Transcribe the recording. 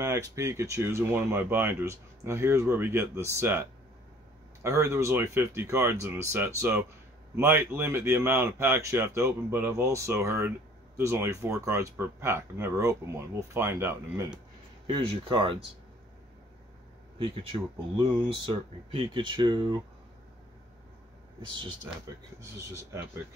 Max Pikachus in one of my binders. Now here's where we get the set. I heard there was only 50 cards in the set, so might limit the amount of packs you have to open, but I've also heard there's only 4 cards per pack. I've never opened one. We'll find out in a minute. Here's your cards. Pikachu with balloons, Surfing Pikachu. It's just epic. This is just epic.